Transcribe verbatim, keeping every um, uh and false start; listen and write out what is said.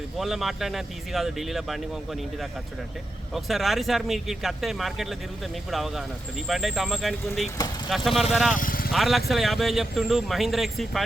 ఫోన్లో మాట్లాడినంత ఈజీ కాదు ఢిల్లీలో బండి కొనుక్కొని ఇంటి దాకా వచ్చుడంటే. ఒకసారి రారి సార్, మీకు ఇక్కడికి వస్తే, మార్కెట్లో తిరిగితే మీకు కూడా అవగాహన వస్తుంది. ఈ బండి అయితే అమ్మకానికి ఉంది. కస్టమర్ ధర ఆరు లక్షల యాభై వేలు చెప్తుండు. మహీంద్రా ఎక్స్యూవీ.